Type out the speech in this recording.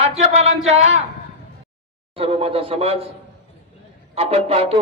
राज्यपालांच्या सर्व माझा समाज आपण पाहतो.